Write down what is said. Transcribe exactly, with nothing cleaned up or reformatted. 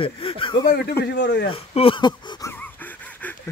ও ভাই, একটু বেশি বড়।